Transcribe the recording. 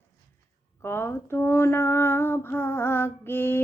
কত না ভাগ্যে।